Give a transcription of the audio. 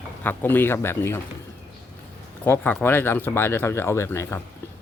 ผักก็มีครับแบบนี้ครับ ขอผักขอได้ตามสบายเลยครับจะเอาแบบไหนครับ